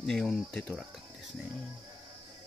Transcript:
ネオンテトラ君ですね。